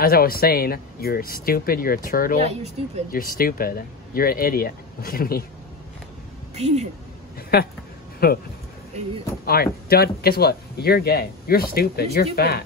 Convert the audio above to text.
As I was saying, you're stupid, you're a turtle. Yeah, you're stupid. You're stupid. You're an idiot. Look at me. Penis. All right, Dud, guess what? You're gay. You're stupid. You're fat.